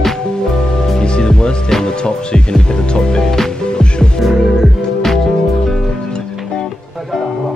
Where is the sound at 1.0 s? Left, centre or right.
Centre.